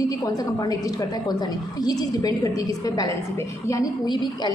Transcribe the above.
कि कौन सा कंपाउंड एग्जिस्ट करता है कौन सा नहीं। तो ये चीज़ डिपेंड करती है किस पे, वैलेंसी पे। यानी कोई भी।